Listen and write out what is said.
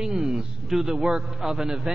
Do the work of an